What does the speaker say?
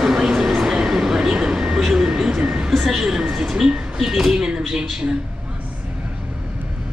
Уступайте места инвалидам, пожилым людям, пассажирам с детьми и беременным женщинам.